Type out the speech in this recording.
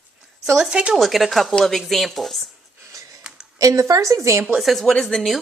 So let's take a look at a couple of examples. In the first example, it says, what is the new